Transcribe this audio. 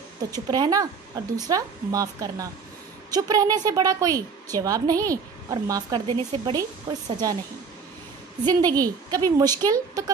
तो चुप रहना और दूसरा माफ़ करना। चुप रहने से बड़ा कोई जवाब नहीं और माफ़ कर देने से बड़ी कोई सज़ा नहीं। ज़िंदगी कभी मुश्किल तो।